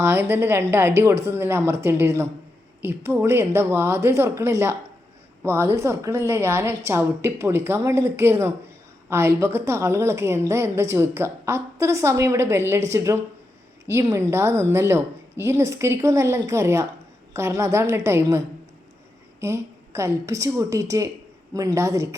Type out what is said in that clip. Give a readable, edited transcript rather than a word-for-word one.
ആദ്യം തന്നെ രണ്ടടി കൊടുത്ത് നിന്നെ അമർത്തേണ്ടിയിരുന്നു. ഇപ്പോൾ ഓള് എന്താ വാതിൽ തുറക്കണില്ല, വാതിൽ തുറക്കണില്ല. ഞാൻ ചവിട്ടി പൊളിക്കാൻ വേണ്ടി നിൽക്കുകയായിരുന്നു. അയൽപക്കത്തെ ആളുകളൊക്കെ എന്താ എന്താ ചോദിക്കുക. അത്ര സമയം ഇവിടെ ബെല്ലടിച്ചിട്ടും ഈ മിണ്ടാതെ നിന്നല്ലോ. ഈ നിസ്കരിക്കുമെന്നല്ല എനിക്കറിയാം, കാരണം അതാണല്ലോ ടൈം. കൽപ്പിച്ച് കൂട്ടിയിട്ട് മിണ്ടാതിരിക്കുക.